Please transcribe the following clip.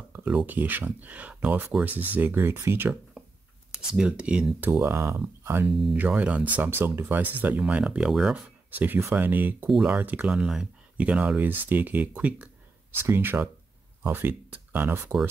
Location. Now, of course, this is a great feature. It's built into Android and Samsung devices that you might not be aware of. So if you find a cool article online, you can always take a quick screenshot of it and of course